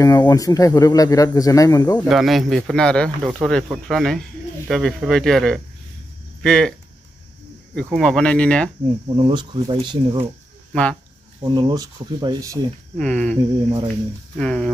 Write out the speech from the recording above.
जोङो अनसुंथाइ हरोब्ला बिराद गोजोननाय मोनगौ। दा नै बेफोरनो आरो डक्टर रिपर्टफ्रा नै दा बेफोरबायदि आरो बेखौ माबानायनि ने। अनलस कपि बायसि नोखौ। मा? अनलस कपि बायसि नैबे MRI नि।